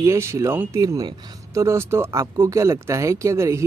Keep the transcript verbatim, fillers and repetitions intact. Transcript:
है शिलोंग तीर में। तो दोस्तों आपको क्या लगता है कि अगर यही